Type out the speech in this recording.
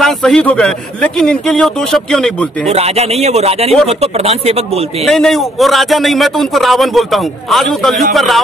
शहीद हो गए, लेकिन इनके लिए वो दो शब्द क्यों नहीं बोलते हैं? वो राजा नहीं है, वो राजा नहीं, खुद को प्रधान सेवक बोलते हैं। नहीं, वो राजा नहीं, मैं तो उनको रावण बोलता हूँ। आज वो कलयुग का।